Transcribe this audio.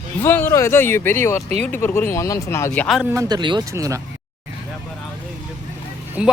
இவங்க ஏதோ பெரிய ஒருத்தர் யூடியூபர் கூட இங்கே வந்தோன்னு சொன்னாங்க. அது யாருன்னு தான் தெரியல, யோசிச்சுன்னுக்குறேன். ரொம்ப.